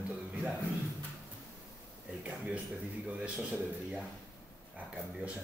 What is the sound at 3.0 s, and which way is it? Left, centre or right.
Speech, centre.